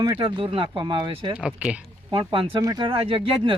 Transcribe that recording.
Metre દૂર નાખવામાં આવે છે. પણ 500 મીટર આ જગ્યા જ નથી.